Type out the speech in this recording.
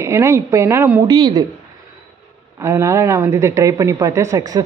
ஏன்னா இப்போ என்னால் முடியுது. அதனால் நான் வந்து இதை ட்ரை பண்ணி பார்த்தேன். சக்ஸஸ்.